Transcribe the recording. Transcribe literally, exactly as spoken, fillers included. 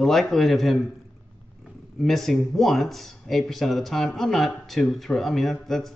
The likelihood of him missing once, eight percent of the time, I'm not too thrilled. I mean, that, that's